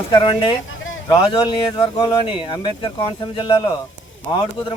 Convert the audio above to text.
నమస్కారం అండి. రాజోల్ నియోజకవర్గంలోని అంబేద్కర్ కోనసీమ జిల్లాలో మామిడికుదురు